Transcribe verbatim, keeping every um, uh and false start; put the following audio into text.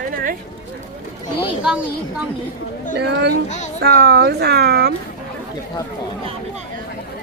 ไหน นี่กล้องนี้กล้องนี้ หนึ่งสองสาม เก็บภาพก่อน